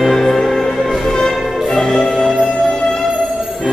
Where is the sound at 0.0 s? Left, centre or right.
Centre.